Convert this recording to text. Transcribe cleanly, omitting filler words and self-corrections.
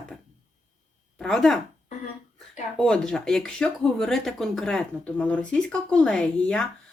Правда? Угу. Так. Отже, якщо говорити конкретно, то малоросійська колегія.